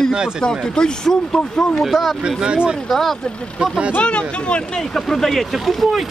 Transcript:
Поставте, той шум, то все, вода, блін, сморід, гази, блін, хто там? Вон тому мийка продається, купуйте.